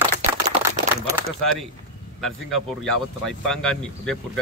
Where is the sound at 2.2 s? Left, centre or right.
Centre.